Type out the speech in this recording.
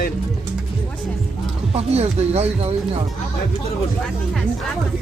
পাখি আসবে।